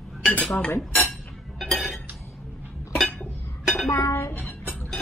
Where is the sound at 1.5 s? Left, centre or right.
Centre.